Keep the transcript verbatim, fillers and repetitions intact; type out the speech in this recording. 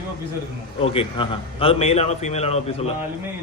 Puppies എടുക്കുന്നത്. Okay, ആ ഹാ അത് മെയിൽ ആണോ ഫീമെയിൽ ആണോ പപ്പീസ് ഉള്ളത്? നാല്.